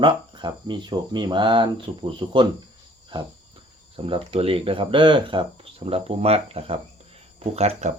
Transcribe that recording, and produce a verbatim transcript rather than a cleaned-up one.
เนาะครับมีโชคมีหมานสุผู้สุคนครับ สำหรับตัวเลขนะครับเด้อครับสำหรับผู้มักนะครับ ผู้คัดกับ